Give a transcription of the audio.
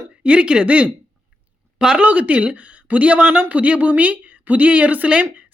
இருக்கிறது. பரலோகத்தில் புதிய வானம், புதிய பூமி, புதிய எருசலேம்.